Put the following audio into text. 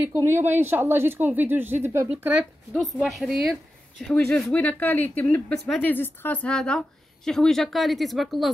لكم اليوم ان شاء الله جيتكم فيديو جديد بال crêpe de soie حرير، شي حويجه زوينة qualité منبت بهاد les strass هذا، شي حويجه qualité تبارك الله.